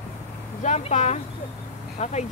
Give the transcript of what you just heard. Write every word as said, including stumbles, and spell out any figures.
Jump ah. Okay.